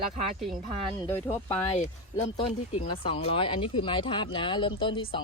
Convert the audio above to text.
ราคากิ่งพันธุ์โดยทั่วไปเริ่มต้นที่กิ่งละ 200 อันนี้คือไม้ทาบนะ เริ่มต้นที่